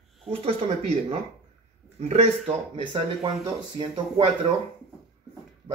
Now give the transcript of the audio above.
Justo esto me piden, ¿no? Resto me sale ¿cuánto? 104. Va